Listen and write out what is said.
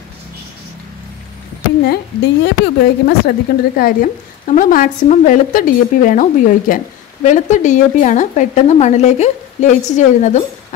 പിന്നെ DAP ഉപയോഗിക്കുമ്പോൾ ശ്രദ്ധിക്കേണ്ട ഒരു കാര്യം, നമ്മൾ മാക്സിമം വെളുത്ത DAP വേണം ഉപയോഗിക്കാൻ. വെളുത്ത DAP ആണ് പെട്ടെന്ന് മണ്ണിലേക്ക് ലയിച്ചു ചേരുന്നതും.